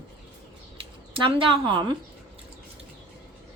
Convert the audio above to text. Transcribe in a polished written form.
น้ำยาหอม